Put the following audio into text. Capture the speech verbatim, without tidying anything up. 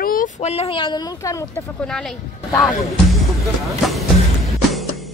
والنهي عن المنكر، متفق عليه. تعالوا.